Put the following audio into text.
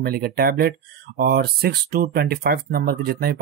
मिली का टैबलेट। और 6 to 25 number के जितना भी।